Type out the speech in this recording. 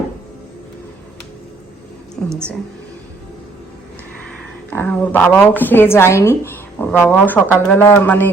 ওর বাবাও খেয়ে যায়নি, ওর বাবাও সকালবেলা মানে।